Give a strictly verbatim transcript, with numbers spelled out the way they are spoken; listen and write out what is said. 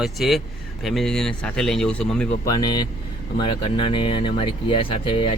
છે. ફેમિલીને સાથે લઈને જઉં છું, મમ્મી પપ્પાને, અમારા કન્નાને અને અમારી ક્રિયા સાથે.